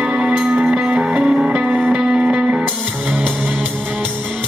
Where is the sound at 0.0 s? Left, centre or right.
Right.